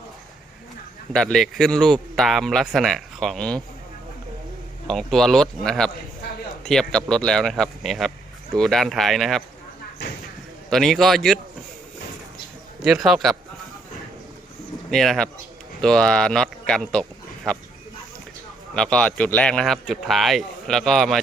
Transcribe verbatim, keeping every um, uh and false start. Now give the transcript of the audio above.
ดัดเหล็กขึ้นรูปตามลักษณะของ ของตัวรถนะครับ เทียบกับรถแล้วนะครับนี่ครับ ดูด้านท้ายนะครับ ตัวนี้ก็ยึด ยึดเข้ากับ นี่นะครับ ตัวน็อตกันตกครับ แล้วก็จุดแรกนะครับ จุดท้ายแล้วก็มา